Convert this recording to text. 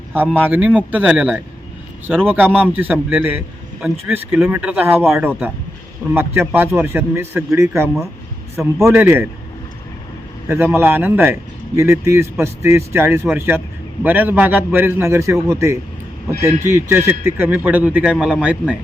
हा मागणीमुक्त झालेला आहे. सर्व कामं आमची संपलेली आहे. 25 किलोमीटरचा हा वार्ड होता, पण मागच्या 5 वर्षात मी सगळी कामं संपवलेली आहेत. त्याचा मला आनंद आहे. गेली 30, 35, 40 वर्षात बऱ्याच भागात बरेच नगरसेवक होते, पण त्यांची इच्छाशक्ती कमी पडत होती काय मला माहीत नाही.